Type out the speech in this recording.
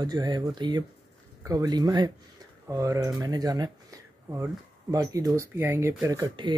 जो है वो तैयब का वलीमा है और मैंने जाना है और बाकी दोस्त भी आएंगे, फिर इकट्ठे।